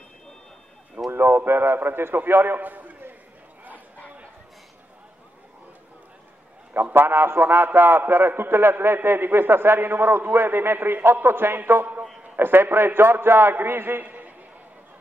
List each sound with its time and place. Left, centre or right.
1.1 s a man's voice: right
6.7 s a man's voice: right
11.2 s a man's voice: right
12.4 s a man's voice: right
14.0 s a sound: right